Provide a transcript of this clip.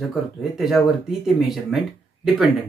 करतोय त्याच्यावरती ते मेजरमेंट डिपेंडंट.